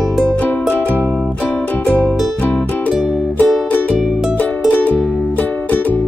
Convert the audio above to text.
(no speech)